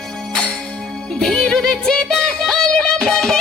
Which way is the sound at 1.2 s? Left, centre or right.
Centre.